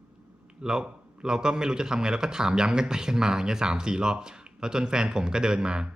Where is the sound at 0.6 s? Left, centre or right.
Centre.